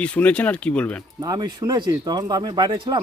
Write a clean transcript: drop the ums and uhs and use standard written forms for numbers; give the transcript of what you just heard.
কি শুনেছেন আর কি বলবেন? না, আমি শুনেছি, তখন তো আমি বাইরে ছিলাম।